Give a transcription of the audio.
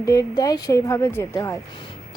Date দেয় সেইভাবে যেতে হয়।